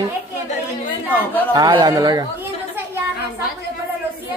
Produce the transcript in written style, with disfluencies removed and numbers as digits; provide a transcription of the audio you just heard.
Ah, la anda larga. Y entonces ya.